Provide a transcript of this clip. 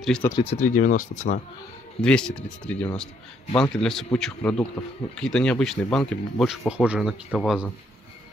333,90 цена. 233,90. Банки для сыпучих продуктов. Какие-то необычные банки, больше похожие на какие-то вазы.